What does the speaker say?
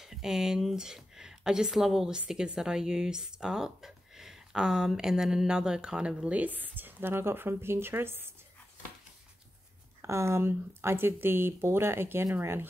And I just love all the stickers that I used up. And then another kind of list that I got from Pinterest. I did the border again around